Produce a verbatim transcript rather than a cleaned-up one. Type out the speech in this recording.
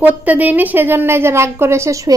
করতে দিইনি, সেজন্য এই যে রাগ করে এসে শুয়ে।